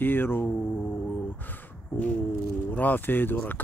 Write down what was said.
ورافد.